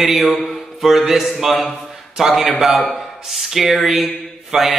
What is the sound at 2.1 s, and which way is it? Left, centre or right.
Mantra, centre.